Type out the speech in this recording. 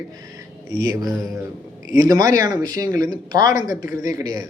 இந்த மாதிரியான விஷயங்கள் வந்து பாடம் கற்றுக்கிறதே கிடையாது.